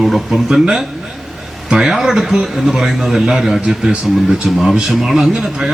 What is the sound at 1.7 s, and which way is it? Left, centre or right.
A man's voice, centre.